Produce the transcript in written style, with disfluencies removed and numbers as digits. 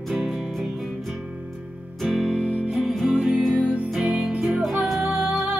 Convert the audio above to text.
And who do you think you are?